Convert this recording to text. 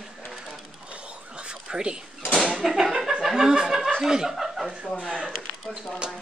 Oh, awful pretty. Awful pretty. What's going on? What's going on?